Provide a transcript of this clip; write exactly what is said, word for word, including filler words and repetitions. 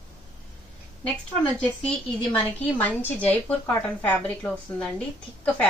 Next one వచ్చేసి ఇది మనకి మంచి జైపూర్ కాటన్ ఫ్యాబ్రిక్ లో వస్తుందండి. థిక్.